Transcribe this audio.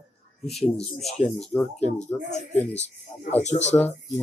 Düşeniz, üçgeniz, dörtgeniz, 4,5 geniz açıksa yine.